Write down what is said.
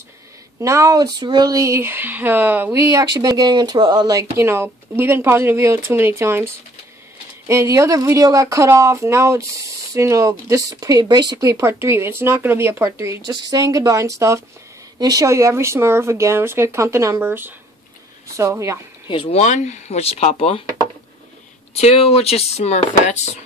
Now it's really, we actually been getting into, like, you know, we've been pausing the video too many times. And the other video got cut off. Now it's, you know, this is basically part 3. It's not going to be a part 3. Just saying goodbye and stuff. And show you every Smurf again. We're just going to count the numbers. So, yeah. Here's 1, which is Papa. 2, which is Smurfettes.